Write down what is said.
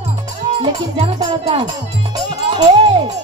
लेकिन जाना तारा का ए।